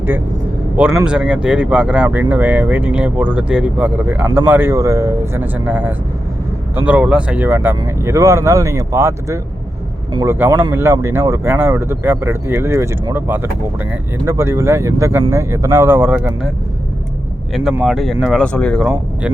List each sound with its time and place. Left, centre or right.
0.8 s a man's voice: centre
17.5 s speech: centre